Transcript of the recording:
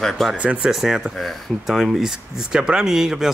460. É. Então, isso que é pra mim, hein? Já pensou?